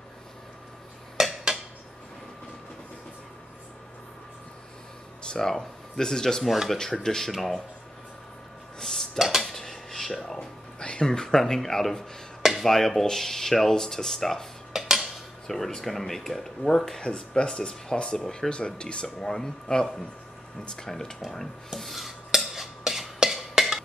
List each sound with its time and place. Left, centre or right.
1.2 s a sound: centre
5.4 s speech: centre
6.4 s speech: centre
6.8 s speech: centre
7.2 s speech: centre
8.7 s a sound: centre
9.2 s dishes: centre
9.5 s cutlery: centre
10.8 s speech: left
14.7 s dishes: centre
15.4 s speech: centre; by 19.0 s left
19.0 s speech: centre
21.2 s dishes: centre
23.3 s a sound: centre